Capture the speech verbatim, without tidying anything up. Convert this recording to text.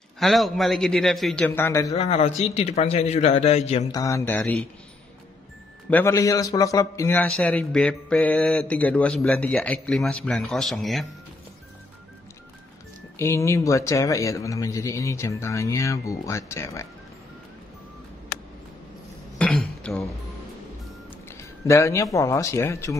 Halo, kembali lagi di review jam tangan dari Langarochi. Di depan saya ini sudah ada jam tangan dari Beverly Hills Polo Club. Inilah seri B P tiga dua sembilan tiga X lima sembilan nol ya. Ini buat cewek ya teman-teman. Jadi ini jam tangannya buat cewek. Tuh. Dialnya polos ya, cuma